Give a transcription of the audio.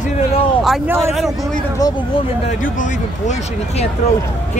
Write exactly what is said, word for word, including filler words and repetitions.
At all. I know. I, I don't believe in global warming, but I do believe in pollution. You can't throw.